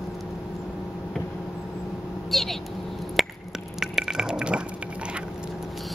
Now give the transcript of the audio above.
Get it!